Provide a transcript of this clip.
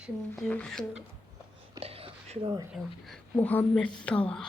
Şimdi şuna bakalım. Muhammed Salah.